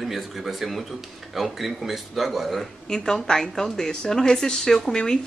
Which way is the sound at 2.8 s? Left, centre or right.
Centre.